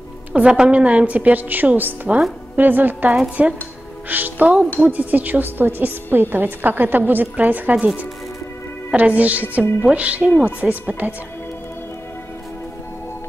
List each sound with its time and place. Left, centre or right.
0.3 s a woman's voice: centre; by 3.2 s right
3.4 s a woman's voice: right
8.9 s a woman's voice: right